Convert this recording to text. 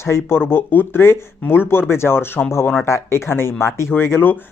বাছাই পর্ব উতরে মূল পর্বে যাওয়ার সম্ভাবনাটা এখানেই মাটি হয়ে গেল।